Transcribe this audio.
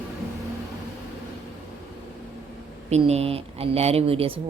പിന്നെ എല്ലാവരും വീഡിയോസ്.